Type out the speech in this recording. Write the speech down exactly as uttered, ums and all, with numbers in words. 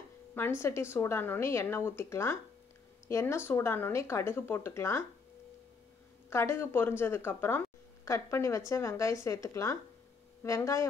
மண் சட்டி சூடானோடனே எண்ணெய் ஊற்றிக்கலாம். எண்ணெய் சூடானோடனே கடுகு போட்டுக்கலாம். கடுகு பொரிஞ்சதுக்கப்புறம் கட் பண்ணி வச்ச வெங்காயம் சேர்த்துக்கலாம். வெங்காயம்.